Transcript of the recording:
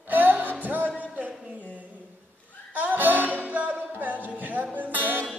Every time you let me in, abracadabra magic happens.